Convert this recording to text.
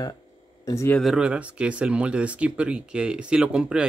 En silla de ruedas, que es el molde de Skipper y que sí lo compré.